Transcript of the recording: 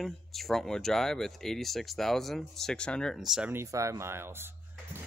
It's front wheel drive with 86,675 miles.